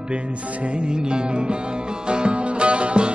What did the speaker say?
Ben seninim.